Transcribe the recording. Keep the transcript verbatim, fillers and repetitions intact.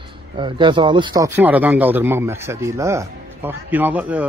Qəzalı statusunu aradan qaldırmaq məqsədi ilə bax binalar.